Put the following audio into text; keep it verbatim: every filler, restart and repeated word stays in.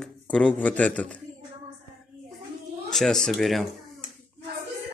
Круг вот этот. Сейчас соберем.